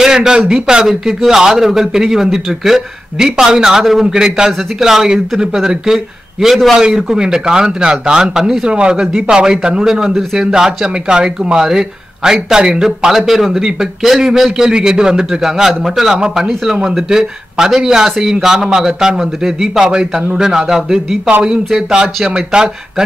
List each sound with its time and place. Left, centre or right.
0.0 s a sound: centre
0.5 s a man's voice: right
0.8 s a man's voice: centre
4.5 s speech: centre
6.5 s a man's voice: centre
8.6 s a man's voice: right